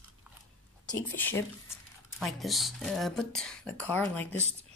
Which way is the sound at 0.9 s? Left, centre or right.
Centre.